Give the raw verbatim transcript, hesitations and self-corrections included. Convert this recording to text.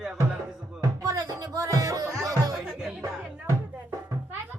পরে যিনি বরে।